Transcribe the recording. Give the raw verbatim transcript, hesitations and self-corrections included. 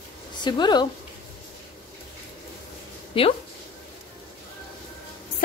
Segurou. Viu?